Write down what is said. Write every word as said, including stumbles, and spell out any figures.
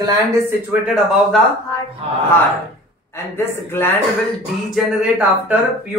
Gland is situated above the heart. Heart. And this gland will degenerate after puberty.